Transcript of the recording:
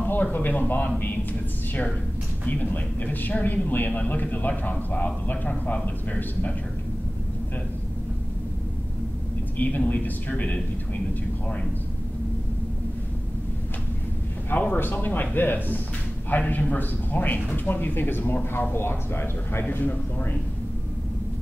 Nonpolar covalent bond means it's shared evenly. If it's shared evenly and I look at the electron cloud, the electron cloud looks very symmetric. This. It's evenly distributed between the two chlorines. However, something like this, hydrogen versus chlorine, which one do you think is a more powerful oxidizer, hydrogen or chlorine?